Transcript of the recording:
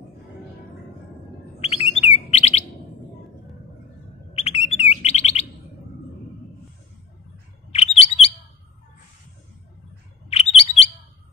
(no speech)